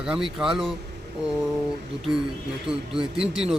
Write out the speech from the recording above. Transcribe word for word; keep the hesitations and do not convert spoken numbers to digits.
আগামীকালও ও দুটি নতুন, দুই তিনটি।